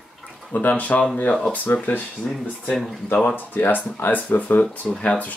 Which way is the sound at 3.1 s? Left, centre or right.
Left.